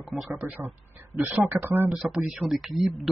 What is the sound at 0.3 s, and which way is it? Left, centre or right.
Speech, right.